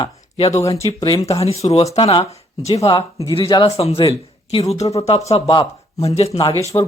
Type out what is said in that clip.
या दोघांची प्रेम कहाणी सुरू असताना जेव्हा गिरिजाला समजेल की रुद्रप्रतापचा बाप म्हणजेच नागेश्वर.